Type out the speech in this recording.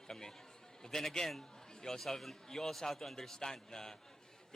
Kami. But then again, you also have to understand na.